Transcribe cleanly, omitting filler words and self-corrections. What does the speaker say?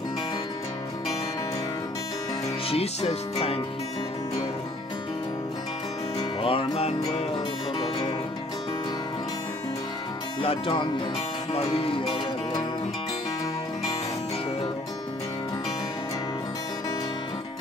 She says, thank you, Manuel, or Manuel, por favor. La Doña Maria.